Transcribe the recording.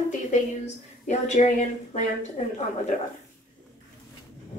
They use the Algerian land in Amadrar.